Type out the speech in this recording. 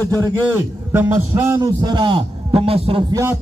جرګې د مشرانو سره په مصروفیات.